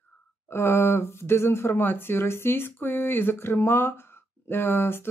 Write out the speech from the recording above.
в дезінформацію російською, і, зокрема,